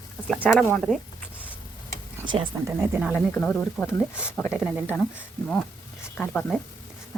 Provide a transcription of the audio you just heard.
అసలు చాలా బాగుంటుంది. చేస్తుంటేనే తినాలని నీకు నోరు ఊరిపోతుంది. ఒకటైతే నేను తింటాను. అమ్మో కాలిపోతుంది.